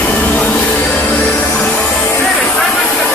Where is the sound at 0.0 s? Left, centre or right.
Left.